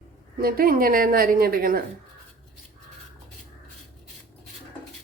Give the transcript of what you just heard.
എന്നിട്ട് ഇങ്ങനെ ഒന്ന് അരിഞ്ഞെടുക്കണം.